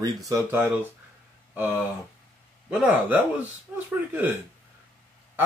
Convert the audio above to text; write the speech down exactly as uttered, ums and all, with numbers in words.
Read the subtitles. Uh, but no, that was, that was pretty good.